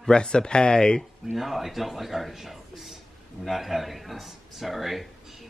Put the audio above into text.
Recipe. No, I don't like artichokes. I'm not having this. Sorry.